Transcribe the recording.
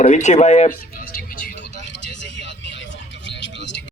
પણ વિચીભાઈએ.